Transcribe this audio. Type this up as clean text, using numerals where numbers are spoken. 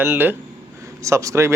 Channel subscribe.